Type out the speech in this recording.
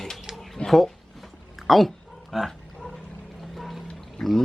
โพะ เอา